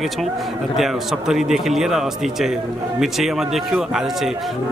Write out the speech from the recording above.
छौँ। त्यहाँ सप्तरीदेखि लिएर अस्ति चाहिँ मिर्चैयामा देखियो, आज चाहिँ।